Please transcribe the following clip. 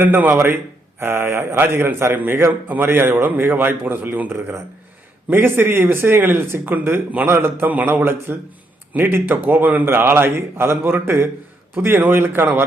மீண்டும் அவரை ராஜகிரண் சாரை மிக மரியாதையோடும் மிக வாய்ப்போடும் சொல்லி கொண்டிருக்கிறார். மிக சிறிய விஷயங்களில் சிக்குண்டு மன அழுத்தம், மன உளைச்சல், நீட்டித்த கோபம் என்று ஆளாகி அதன் பொருட்டு புதிய நோய்களுக்கான